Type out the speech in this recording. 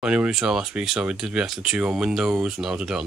Anyone who saw last week, so we did react to on Windows and how to do it on.